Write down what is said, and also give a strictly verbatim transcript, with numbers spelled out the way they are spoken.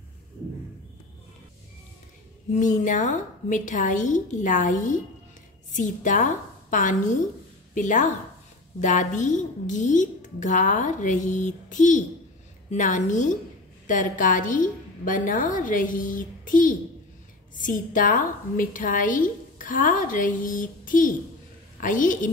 मीना मिठाई लाई, सीता पानी पिला, दादी गीत गा रही थी, नानी तरकारी बना रही थी, सीता मिठाई खा रही थी। आइए।